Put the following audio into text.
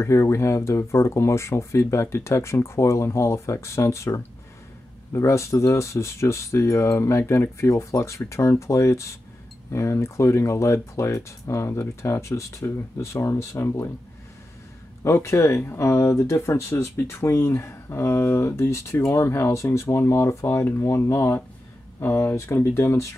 Here we have the vertical motional feedback detection coil and Hall effect sensor. The rest of this is just the magnetic field flux return plates, and including a lead plate that attaches to this arm assembly. Okay, the differences between these two arm housings, one modified and one not, is going to be demonstrated.